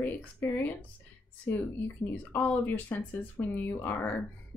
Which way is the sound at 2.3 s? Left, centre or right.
Left.